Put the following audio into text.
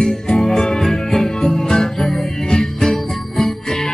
(no speech)